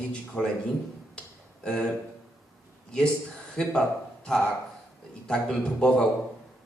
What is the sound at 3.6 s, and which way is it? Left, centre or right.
Speech, centre.